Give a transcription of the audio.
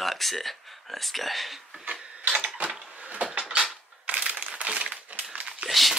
Likes it. Let's go. Yes, she